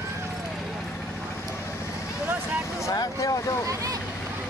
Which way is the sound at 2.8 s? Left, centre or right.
Left.